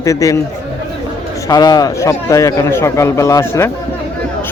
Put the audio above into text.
প্রতিদিন সারা সপ্তাহে এখানে সকালবেলা আসলে।